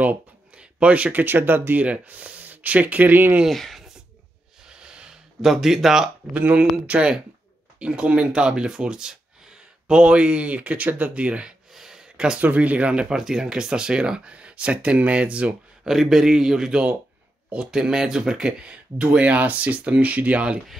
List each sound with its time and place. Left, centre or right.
0.6 s speech: right
1.2 s speech: right
1.8 s speech: right
3.4 s speech: centre
4.6 s a sound: centre
5.5 s speech: centre
6.3 s speech: right
11.7 s a sound: centre
12.4 s speech: right
13.1 s speech: centre
15.8 s speech: centre; by 20.6 s right